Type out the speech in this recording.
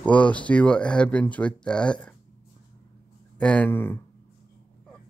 We'll see what happens with that. And